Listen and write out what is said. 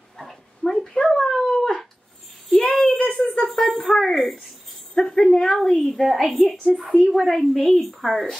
My pillow! Yay, this is the fun part. The finale, the I get to see what I made part.